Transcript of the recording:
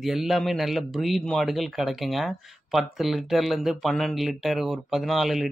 எல்லாமே நல்ல ப்ரீட் மாடுகள் கிடைக்குங்க. 10 லிட்டர்லேருந்து 12 லிட்டர், ஒரு 14.